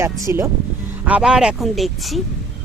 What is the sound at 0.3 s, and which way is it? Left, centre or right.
Speech, centre.